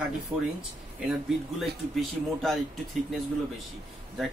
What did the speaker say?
34 inch. এটার বিটগুলো একটু বেশি মোটা আর একটু থিকনেস গুলো বেশি। যা।